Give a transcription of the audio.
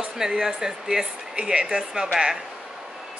Medidas says this, yeah, it does smell bad.